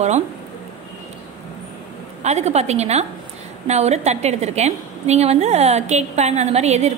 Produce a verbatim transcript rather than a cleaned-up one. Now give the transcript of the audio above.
போகிறோம். அதுக்கு பார்த்தீங்கன்னா நான் ஒரு தட்டு எடுத்திருக்கேன். நீங்கள் வந்து கேக் பேன் அந்த மாதிரி எது.